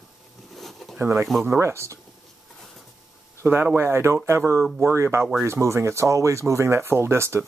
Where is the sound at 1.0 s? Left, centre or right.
Right.